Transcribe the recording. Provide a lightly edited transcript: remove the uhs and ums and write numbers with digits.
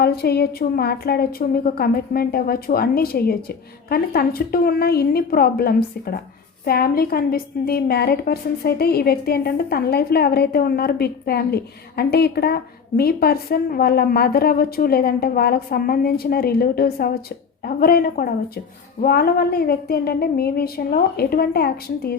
చేయొచ్చు, మాట్లాడచ్చు, మీకు కమిట్మెంట్ అవ్వచ్చు, అన్నీ చేయొచ్చు. కానీ తన చుట్టూ ఉన్న ఇన్ని ప్రాబ్లమ్స్, ఇక్కడ ఫ్యామిలీ కనిపిస్తుంది. మ్యారీడ్ పర్సన్స్ అయితే ఈ వ్యక్తి ఏంటంటే తన లైఫ్లో ఎవరైతే ఉన్నారో బిగ్ ఫ్యామిలీ, అంటే ఇక్కడ మీ పర్సన్ వాళ్ళ మదర్ అవ్వచ్చు, లేదంటే వాళ్ళకి సంబంధించిన రిలేటివ్స్ అవ్వచ్చు, ఎవరైనా కూడా అవ్వచ్చు. వాళ్ళ వల్ల ఈ వ్యక్తి ఏంటంటే మీ విషయంలో ఎటువంటి యాక్షన్